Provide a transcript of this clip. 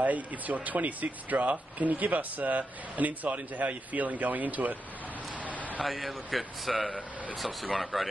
It's your 26th draft. Can you give us an insight into how you're feeling going into it? Yeah, look, it's obviously one of great